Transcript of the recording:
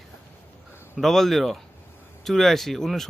00 84।